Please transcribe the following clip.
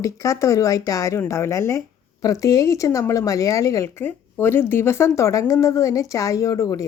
കുടിക്കാത്തവരുമായിട്ട് ആരും ഉണ്ടാവില്ല അല്ലേ? പ്രത്യേകിച്ച് നമ്മൾ മലയാളികൾക്ക് ഒരു ദിവസം തുടങ്ങുന്നത് തന്നെ ചായയോടുകൂടി.